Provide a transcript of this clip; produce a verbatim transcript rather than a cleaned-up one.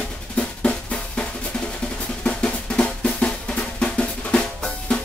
(no speech)